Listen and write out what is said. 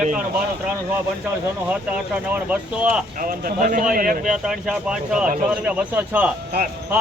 91, 92, 93, 100, 95, 96, 7, 8, 9, 200, 200, 1, 2, 3, 4, 5, 6, 6 રૂપિયા, 206.